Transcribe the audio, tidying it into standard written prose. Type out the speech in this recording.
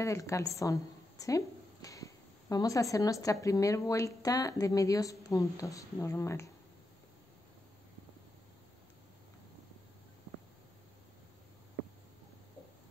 Del calzón, ¿sí? Vamos a hacer nuestra primera vuelta de medios puntos normal.